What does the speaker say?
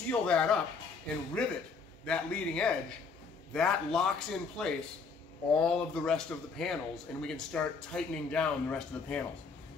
Seal that up and rivet that leading edge. That locks in place all of the rest of the panels, and we can start tightening down the rest of the panels.